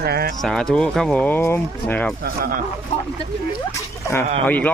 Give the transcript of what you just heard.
สาธุครับผมนะครับ อ่ะเอาอีกรอบ